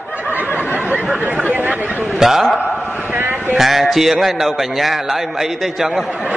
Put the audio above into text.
បាទ ហាជាងហើយ នៅកញ្ញាឡើយ មិនអីទេចឹង។